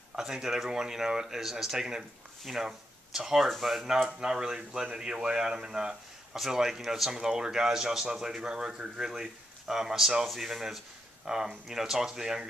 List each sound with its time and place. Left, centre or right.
0.1 s speech: centre
3.3 s speech: centre
3.7 s speech: centre